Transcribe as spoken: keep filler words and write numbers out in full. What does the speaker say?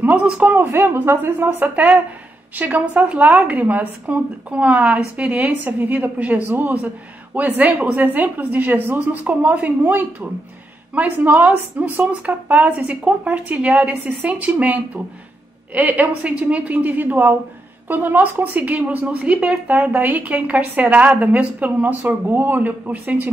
Nós nos comovemos, às vezes nós até chegamos às lágrimas com, com a experiência vivida por Jesus. O exemplo, os exemplos de Jesus nos comovem muito, mas nós não somos capazes de compartilhar esse sentimento. É, é um sentimento individual. Quando nós conseguimos nos libertar daí que é encarcerada, mesmo pelo nosso orgulho, por sentimentos